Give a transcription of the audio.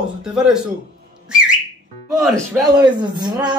Te vareso. Mor, švelos.